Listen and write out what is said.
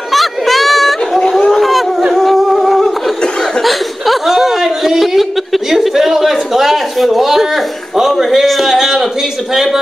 All right, Lee, you fill this glass with water. Over here I have a piece of paper.